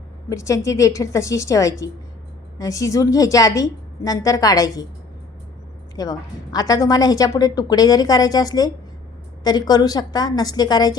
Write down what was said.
मिरच्यांची देठं तशीच ठेवायची, शिजवून घ्यायच्या आधी, नंतर काढायची. हे बघा, आता तुम्हाला ह्याच्यापुढे तुकडे जरी करायचे असले तरी करू शकता, नसले करायचे.